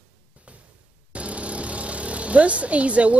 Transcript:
This is a